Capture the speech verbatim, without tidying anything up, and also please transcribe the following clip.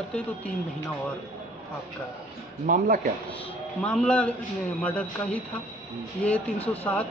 करते तो तीन महीना और आपका। मामला क्या था? मामला मर्डर का ही था। ये तीन सौ सात।